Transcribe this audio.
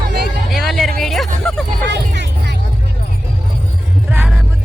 ఎవరు లేరు వీడియో. రారా.